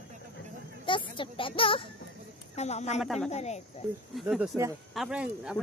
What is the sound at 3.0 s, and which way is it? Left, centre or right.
Speech, centre.